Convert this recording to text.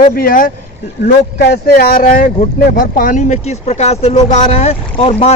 भी है, लोग कैसे आ रहे हैं, घुटने भर पानी में किस प्रकार से लोग आ रहे हैं और।